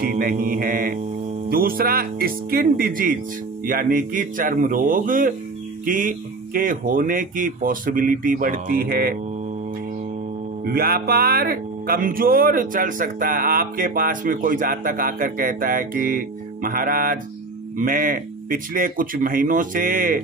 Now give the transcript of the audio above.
नहीं है। दूसरा, स्किन डिजीज यानी कि चर्म रोग के होने की पॉसिबिलिटी बढ़ती है। व्यापार कमजोर चल सकता है। आपके पास में कोई जातक आकर कहता है कि महाराज मैं पिछले कुछ महीनों से